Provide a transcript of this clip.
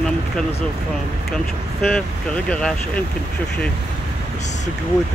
המותקן הזה הוא כבר מתקן שחופר, כרגע רעש אין, כי אני חושב שסגרו את